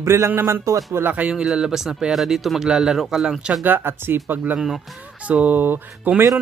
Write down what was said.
Libre lang naman to at wala kayong ilalabas na pera dito, maglalaro ka lang, tiyaga at sipag lang, no. So kung mayroon